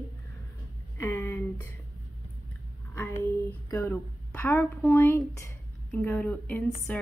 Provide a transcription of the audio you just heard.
And I go to PowerPoint and go to insert.